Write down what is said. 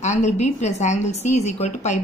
Angle B plus angle C is equal to pi.